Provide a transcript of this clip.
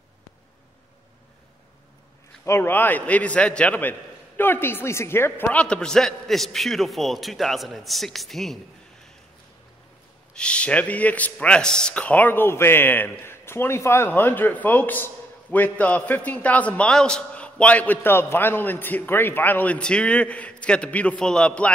All right, ladies and gentlemen, Northeast Leasing here, proud to present this beautiful 2016 Chevy Express cargo van, 2500, folks, with 15,000 miles, white with the vinyl gray vinyl interior. It's got the beautiful black.